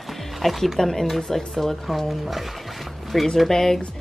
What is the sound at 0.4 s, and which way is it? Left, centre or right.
Speech, centre.